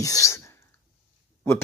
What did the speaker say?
With